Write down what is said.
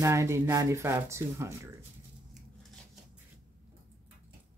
90, 95, 200.